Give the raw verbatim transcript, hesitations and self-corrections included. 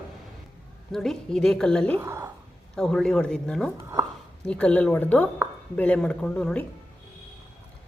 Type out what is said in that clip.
ನೋಡಿ, ಇದೇ ಕಲ್ಲಲ್ಲಿ ಹುರುಳಿ ಹೊಡೆದಿದ್ದು ನಾನು. ಈ ಕಲ್ಲಲ್ಲಿ ಹೊಡೆದು ಬೇಳೆ ಮಾಡಿಕೊಂಡು ನೋಡಿ.